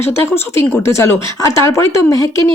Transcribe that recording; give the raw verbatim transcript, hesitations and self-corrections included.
সাথে এখন শপিং করতে চলো। আর তারপরেই তো মেহেককে নিয়ে।